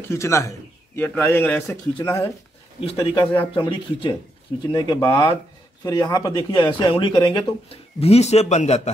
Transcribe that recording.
खींचना है, ये ट्रायंगल ऐसे खींचना है। इस तरीका से आप चमड़ी खींचें। खींचने के बाद फिर यहाँ पर देखिए ऐसे उंगली करेंगे तो भी शेप बन जाता है।